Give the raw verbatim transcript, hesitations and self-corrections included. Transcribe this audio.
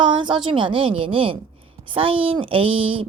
써주면은 얘는 sin A.